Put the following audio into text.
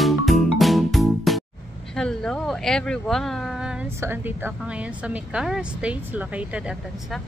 Hello everyone! So, andito ako ngayon sa Micara Estates located at Tanza,